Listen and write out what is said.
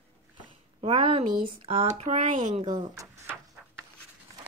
Worm is a triangle.